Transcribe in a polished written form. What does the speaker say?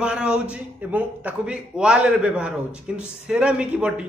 ବ୍ୟବହାର ହେଉଛି ଏବଂ ତାକୁ ବି ୱାଲରେ ବ୍ୟବହାର ହେଉଛି। କିନ୍ତୁ ସେରାମିକ୍ ବଡି।